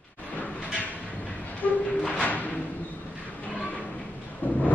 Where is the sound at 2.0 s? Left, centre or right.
Left.